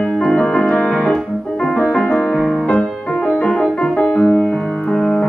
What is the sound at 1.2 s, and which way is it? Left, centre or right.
Keyboard, centre.